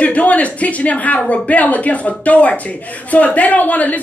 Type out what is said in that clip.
You're doing is teaching them how to rebel against authority. So if they don't want to listen